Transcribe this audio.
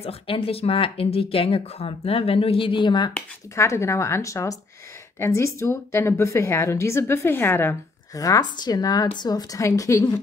Auch endlich mal in die Gänge kommt. Ne? Wenn du hier dir mal die Karte genauer anschaust, dann siehst du deine Büffelherde. Und diese Büffelherde rast hier nahezu auf dein